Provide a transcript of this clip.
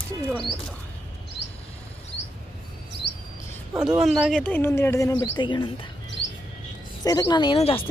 ಇದು ಒಂದು, ಅದು ಒಂದಾಗೈತೆ. ಇನ್ನೊಂದು 2 ದಿನ ಬಿಟ್ಟು ತೆಗಿಯೋಣಂತ. ಸೊ ಇದಕ್ಕೆ ನಾನು ಏನೂ ಜಾಸ್ತಿ.